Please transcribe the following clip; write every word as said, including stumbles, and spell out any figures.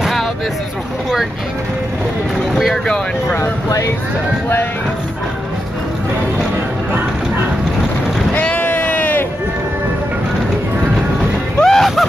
How this is working. But we are going from place to place. Hey!